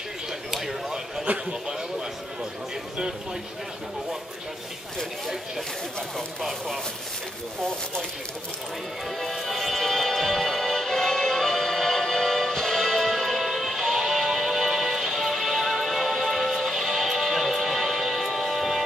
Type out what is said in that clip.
2 seconds here at Van Hellen on the last lap. In third place is number 1, Brzezinski, 38 seconds back on Farquhar. In fourth place is number 3.